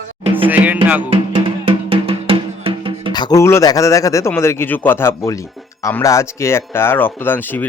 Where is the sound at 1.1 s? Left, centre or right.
Right.